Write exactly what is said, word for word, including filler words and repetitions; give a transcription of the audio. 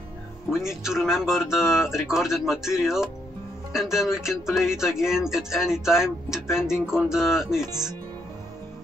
We need to remember the recorded material, and then we can play it again at any time depending on the needs.